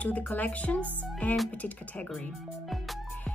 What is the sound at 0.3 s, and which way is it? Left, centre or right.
Speech, left.